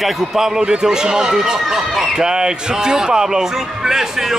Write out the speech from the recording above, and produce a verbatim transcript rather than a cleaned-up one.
Kijk hoe Pablo dit heel charmant doet. Kijk, subtiel Pablo. Souplesse.